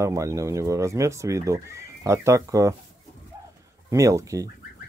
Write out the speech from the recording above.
Нормальный у него размер с виду. А так мелкий.